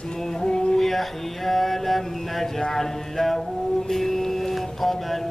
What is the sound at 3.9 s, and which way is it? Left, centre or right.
Mantra, centre.